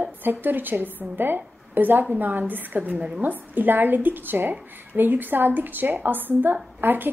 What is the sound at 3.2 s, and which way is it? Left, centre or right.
A woman's voice, right.